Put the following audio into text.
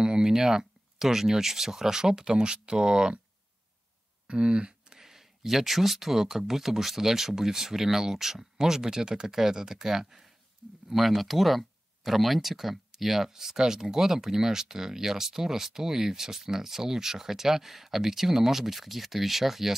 У меня тоже не очень все хорошо, потому что я чувствую, как будто бы, что дальше будет все время лучше. Может быть, это какая-то такая моя натура, романтика. Я с каждым годом понимаю, что я расту, расту, и все становится лучше. Хотя объективно, может быть, в каких-то вещах я